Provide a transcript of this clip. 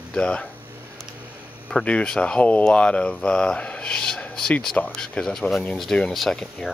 Produce a whole lot of seed stalks, because that's what onions do in the second year.